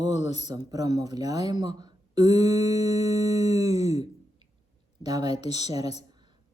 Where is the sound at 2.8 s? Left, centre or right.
Centre.